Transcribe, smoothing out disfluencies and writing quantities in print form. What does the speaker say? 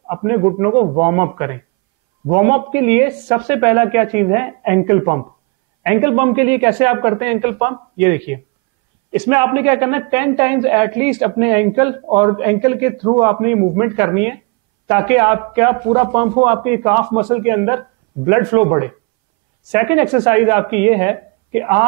अपने घुटनों को वार्म अप करें। वार्म अप के लिए सबसे पहला क्या चीज है, ankle pump. Ankle pump के लिए कैसे आप करते हैं एंकल पंप, ये देखिए। इसमें आपने क्या करना है, 10 times at least अपने एंकल और एंकल के थ्रू आपने ये मूवमेंट करनी है ताकि आपका पूरा पंप हो, आपके काफ मसल के अंदर ब्लड फ्लो बढ़े। सेकंड एक्सरसाइज आपकी ये है कि आप